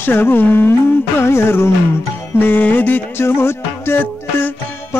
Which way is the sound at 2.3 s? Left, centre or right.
Left.